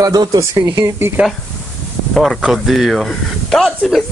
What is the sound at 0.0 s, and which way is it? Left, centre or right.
Speech, right.